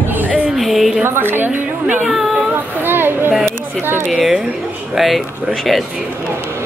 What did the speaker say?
Een hele goede middag. Wij zitten weer bij Brochette.